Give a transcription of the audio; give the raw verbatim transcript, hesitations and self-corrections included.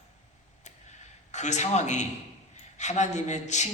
그 상황이 하나님의 칭